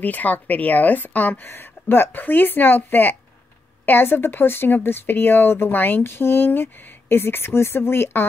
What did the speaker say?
Talk videos. But please note that as of the posting of this video, The Lion King is exclusively